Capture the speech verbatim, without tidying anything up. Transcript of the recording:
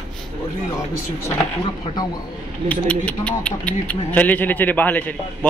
अरे यार सेठ साहब पूरा फटा हुआ, इसको कितना तकलीफ में है। चलिए चलिए चलिए बाहर ले चलिए।